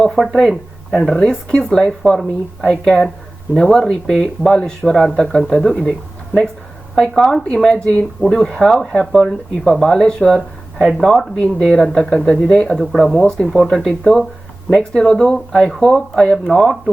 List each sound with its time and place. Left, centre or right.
0.0 s speech: centre
6.9 s speech: centre
13.5 s speech: centre